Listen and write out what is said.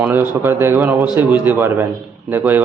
মনোযোগ সহকারে দেখবেন, অবশ্যই বুঝতে পারবেন। দেখো।